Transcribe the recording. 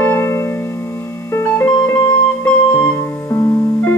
(no speech)